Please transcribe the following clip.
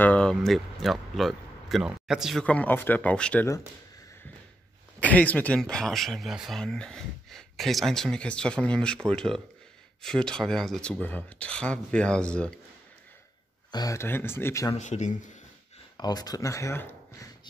Nee, ja, Leute, genau. Herzlich willkommen auf der Baustelle. Case mit den Paar-Scheinwerfern. Case 1 von mir, Case 2 von mir, Mischpulte. Für Traverse Zubehör. Traverse. Da hinten ist ein E-Piano für den Auftritt nachher.